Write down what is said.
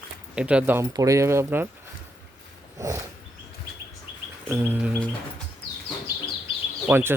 এটা দাম পড়ে যাবে আপনার 50।